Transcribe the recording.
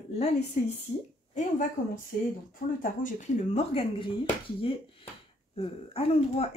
La laisser ici. Et on va commencer. Donc pour le tarot, j'ai pris le Morgan Greer qui est à l'endroit.